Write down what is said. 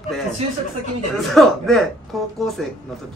て。就職先みたいな。そう。で、高校生の時。